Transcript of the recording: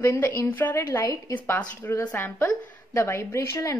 When the infrared light is passed through the sample, the vibrational and